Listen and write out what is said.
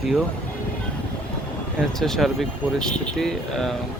Video. হচ্ছে সার্বিক পরিস্থিতি।